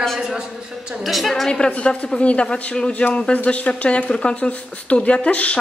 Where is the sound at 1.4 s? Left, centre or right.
Centre.